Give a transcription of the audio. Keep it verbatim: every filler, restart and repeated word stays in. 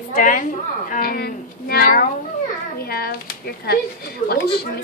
Done. Um, And now, now we have your cut. Watch, let me